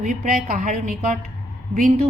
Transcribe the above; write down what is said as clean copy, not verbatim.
অভিপ্রায় কাহারও নিকট বিন্দু।